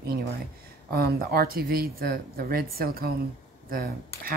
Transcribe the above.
Anyway, the RTV, the red silicone, the